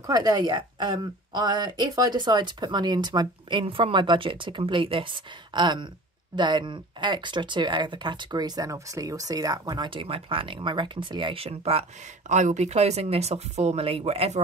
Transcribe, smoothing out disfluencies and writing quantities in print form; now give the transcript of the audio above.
Quite there yet. If I decide to put money in from my budget to complete this, then extra to other categories, then obviously you'll see that when I do my planning, my reconciliation. But I will be closing this off formally wherever.